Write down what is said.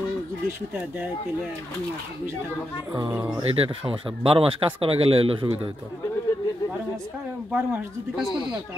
যদি সুতা দেয় তাহলে 2 মাস বসে থাকা লাগে। এটা একটা সমস্যা। 12 মাস কাজ করা গেলে হলো সুবিধা হইতো। 12 মাস যদি কাজ করতে পারতাম।